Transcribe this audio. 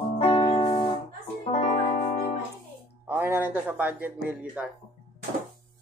Okay na rin to sa budget meal guitar.